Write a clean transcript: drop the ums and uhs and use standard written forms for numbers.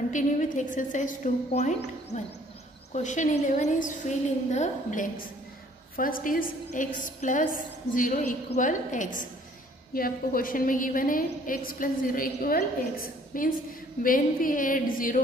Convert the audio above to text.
Continue with exercise 2.1. Question 11 is fill in the blanks. First is x plus 0 equal x. ये आपको question में given है, x plus 0 equal x means when we add 0.